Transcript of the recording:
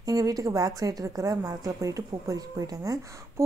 எங்கள் வீட்டுக்கு back side இருக்கிற மரத்தில் போயிட்டு பூ பறிக்க போயிட்டேங்க. பூ.